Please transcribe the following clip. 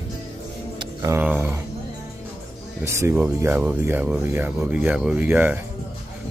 Let's see what we got, what we got, what we got, what we got, what we got.